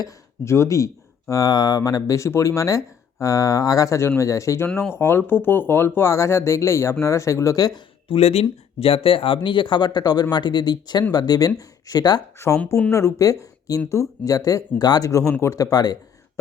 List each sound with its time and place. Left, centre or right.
0.4 s speech: left
4.8 s speech: left
8.1 s speech: left
9.3 s speech: left
12.9 s speech: left
15.1 s speech: left
15.5 s speech: left